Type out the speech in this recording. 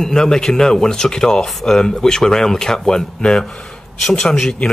Make a note when I took it off which way round the cap went. Now, sometimes you know.